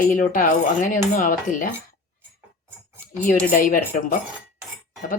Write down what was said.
കയ്യിലോട്ടാവും, അങ്ങനെയൊന്നും ആവത്തില്ല ഈ ഒരു ഡൈ പുരട്ടുമ്പോൾ. അപ്പം.